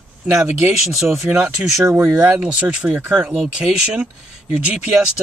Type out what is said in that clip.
Navigation, so if you're not too sure where you're at, it'll search for your current location. Your GPS.